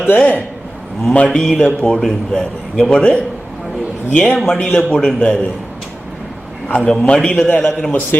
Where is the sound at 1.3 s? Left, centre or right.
Centre.